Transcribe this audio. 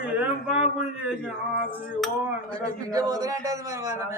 ఏం పాపం చేసిన? బిడ్డ పోతున్నా మరి వాళ్ళ.